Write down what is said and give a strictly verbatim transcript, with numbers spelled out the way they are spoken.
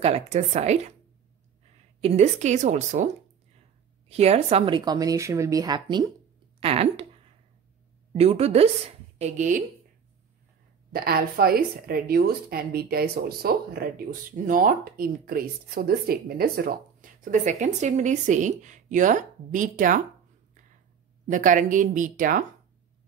Collector side. In this case also, here some recombination will be happening, and due to this again the alpha is reduced and beta is also reduced, not increased. So this statement is wrong. So the second statement is saying your beta, the current gain beta